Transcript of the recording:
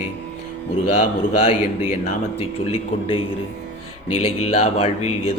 முருகா முருகா என்று என் நாமத்தை சொல்லிக்கொண்டே இரு. நிலையில்லா வாழ்வில் எது.